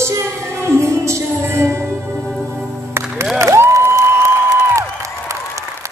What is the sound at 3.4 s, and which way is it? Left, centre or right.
Music, right.